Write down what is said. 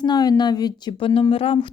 Знаю навіть по номерам,